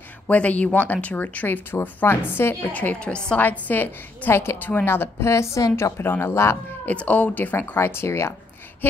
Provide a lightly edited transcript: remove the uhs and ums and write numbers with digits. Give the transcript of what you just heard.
Whether you want them to retrieve to a front sit, retrieve to a side sit, take it to another person, drop it on a lap, it's all different criteria. Here